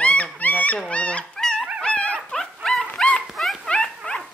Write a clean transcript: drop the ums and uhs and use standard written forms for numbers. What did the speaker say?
Gordo, mirad qué gordo.